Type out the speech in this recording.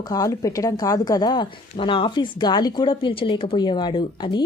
కాలు పెట్టడం కాదు కదా, మన ఆఫీస్ గాలి కూడా పీల్చలేకపోయేవాడు అని.